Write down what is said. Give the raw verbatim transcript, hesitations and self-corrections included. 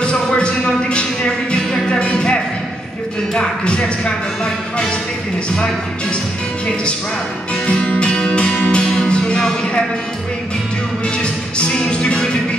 Some words in our dictionary. In fact, I'd be happy if they're not, 'cause that's kinda like Christ taking his life. You just can't describe it. So now we have it the way we do. It just seems too good to be